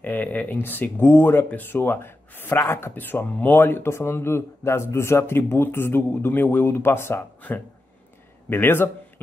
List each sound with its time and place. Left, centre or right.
0.0 s speech: left
8.5 s speech: left